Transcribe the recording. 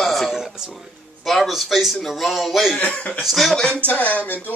Barbara's facing the wrong way. Still in time and doing.